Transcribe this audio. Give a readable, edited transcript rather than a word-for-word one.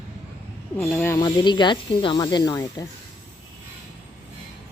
মনে হয় আমাদেরই গাছ, কিন্তু আমাদের নয় এটা।